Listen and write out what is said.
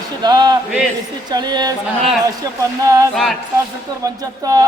510, 20, 30, 40, 550, 60, 70, 75.